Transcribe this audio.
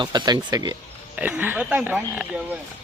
પતંગ સગે. પતંગ ભાંગી ગયો હવે.